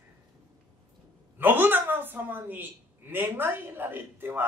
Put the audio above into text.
信長様に寝返られては。